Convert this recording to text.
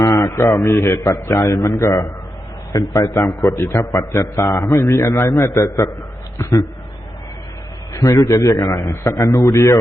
ก็มีเหตุปัจจัยมันก็ เป็นไปตามกฎอิทัปปัจจตาไม่มีอะไรแม้แต่สัก ไม่รู้จะเรียกอะไรสักอนูเดียว